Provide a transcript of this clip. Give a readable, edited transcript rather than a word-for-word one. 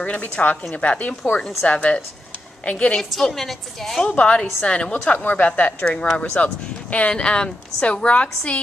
We're going to be talking about the importance of it and getting 15 minutes a day. Full body sun, and we'll talk more about that during Raw Results. And so Roxy